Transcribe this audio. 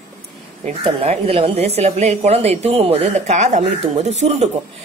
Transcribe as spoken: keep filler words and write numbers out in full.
எடுத்தோம்னா இதுல வந்து சில பிள்ளைகள் குழந்தை தூங்கும் போது இந்த காது அமுக்கி தூங்கும்போது சுருண்டுக்கும்.